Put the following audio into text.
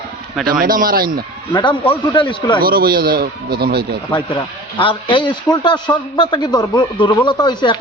Madam আর আইন না। Madam all total school গরব হইয়া যায়, বেতন পাইতে। পাইতরা। আর এই স্কুলটা সর্ব থেকে দুর্বলতা হয়েছে।